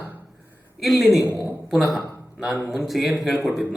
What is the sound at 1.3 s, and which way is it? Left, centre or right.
Speech, right.